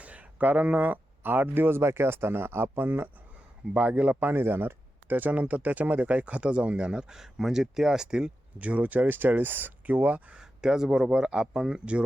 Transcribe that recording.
कारण 8 दिवस बाकी असताना आपण बागेला पाणी देणार, त्याच्यानंतर त्याच्यामध्ये काही खतं जाऊन देणार, म्हणजे ते असतील 0-40-40 किंवा त्याचबरोबर आपण 0.